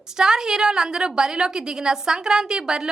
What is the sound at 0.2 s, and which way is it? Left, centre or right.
A woman's voice, centre.